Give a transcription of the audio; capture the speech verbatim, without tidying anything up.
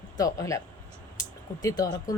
അല്ല കുത്തി തുറക്കുന്നു.